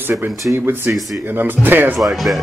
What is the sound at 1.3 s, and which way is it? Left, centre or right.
Speech, right.